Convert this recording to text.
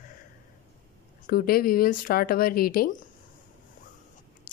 Today we will start our reading.